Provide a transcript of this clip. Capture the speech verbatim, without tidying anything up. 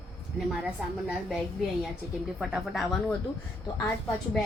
અને મારા સામાનના બેગ બી અહીંયા છે, કેમ કે ફટાફટ આવવાનું હતું તો આજ પાછું બેગ.